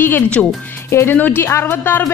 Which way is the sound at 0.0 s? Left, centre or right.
Left.